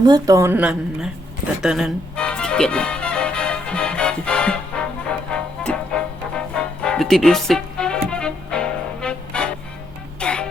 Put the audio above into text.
เมื่อตอนนั้นนะ แต่ตอนนั้นขี้เกียจเลย ติด ติดสิ